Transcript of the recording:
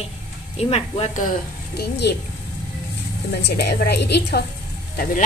Yến mạch qua cờ dán dẹp thì mình sẽ để vào đây ít ít thôi, tại vì.